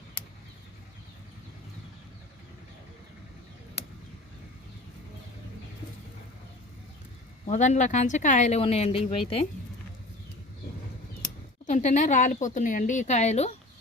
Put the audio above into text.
మొదట్లో కంచి కాయలు ఉన్నాయండి. ఇవైతే ఉంటేనే రాలిపోతున్నాయండి ఈ కాయలు.